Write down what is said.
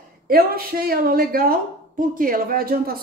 Eu achei ela legal, porque ela vai adiantar.